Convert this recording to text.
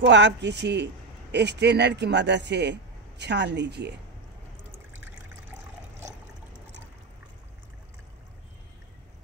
को आप किसी स्ट्रेनर की मदद से छान लीजिए।